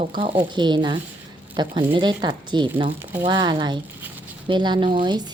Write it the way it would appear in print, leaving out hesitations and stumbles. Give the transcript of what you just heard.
ก็โอเคนะ แต่ขวัญไม่ได้ตัดจีบเนาะเพราะว่าอะไร เวลาน้อย